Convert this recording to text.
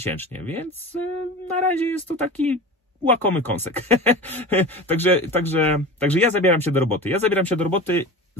Miesięcznie, więc na razie jest to taki łakomy kąsek. Także ja zabieram się do roboty. Ja zabieram się do roboty.